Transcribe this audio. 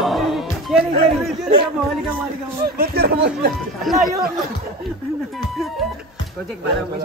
Jelly, Jelly, halika mo, halika mo, halika mo. Ba't ka naman? Layo! Kojek, parang may